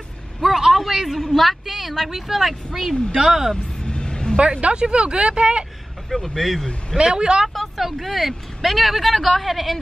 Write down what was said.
We're always locked in. Like, we feel like free doves. But don't you feel good, Pat? I feel amazing. Man, we all feel so good. But anyway, we're gonna go ahead and end.